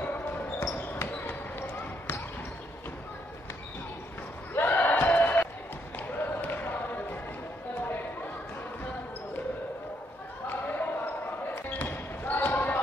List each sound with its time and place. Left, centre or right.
0.0 s basketball bounce: left
4.6 s a sound: left
5.9 s basketball bounce: left
10.4 s basketball bounce: left